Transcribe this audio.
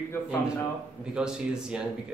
From now? Because she is young.